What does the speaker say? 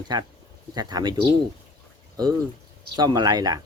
ชาติทำให้ดู เออ ซ่อมอะไรล่ะ